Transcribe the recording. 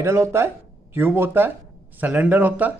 होता है, क्यूब होता है, सिलेंडर होता है।